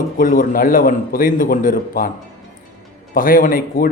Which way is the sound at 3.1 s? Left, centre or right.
Left.